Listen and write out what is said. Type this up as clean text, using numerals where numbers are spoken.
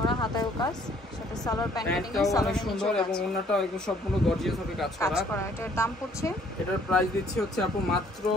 হাতায়ও কাজ, সাথে salwar pant cutting, প্যান্টটাও অনেক সুন্দর এবং ওড়নাটাও একদম সম্পূর্ণ গর্জিয়াস ভাবে কাজ করা। এটার দাম পড়ছে, এটার প্রাইস দিচ্ছি হচ্ছে আপু মাত্র